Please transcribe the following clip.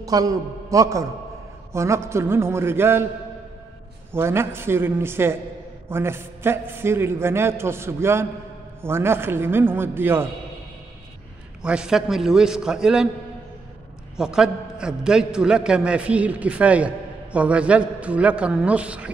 البقر، ونقتل منهم الرجال ونأسر النساء ونستأثر البنات والصبيان ونخل منهم الديار. ويستكمل لويس قائلا: وقد أبديت لك ما فيه الكفاية وبذلت لك النصح.